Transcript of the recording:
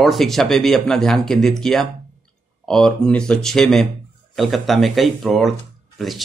प्रौढ़ शिक्षा पे भी अपना ध्यान केंद्रित किया और 1906 में कलकत्ता में कई प्रौढ़।